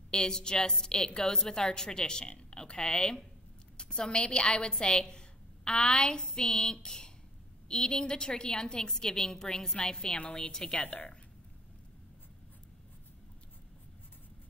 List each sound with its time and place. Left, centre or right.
0.1 s a woman's voice: centre
9.8 s a woman's voice: left